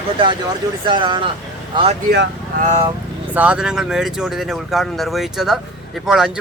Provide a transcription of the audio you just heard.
പ്രിയപ്പെട്ട ജോർജ് കുട്ടി സാറാണ് ആദ്യ സാധനങ്ങൾ മേടിച്ചുകൊണ്ട് ഇതിന്റെ ഉദ്ഘാടനം നിർവഹിച്ചത്. ഇപ്പോൾ 5